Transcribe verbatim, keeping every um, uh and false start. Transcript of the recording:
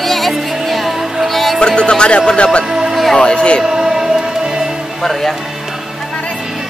Ini es krimnya. Per tetap ada, per dapat. Oh, ya sip. Per ya.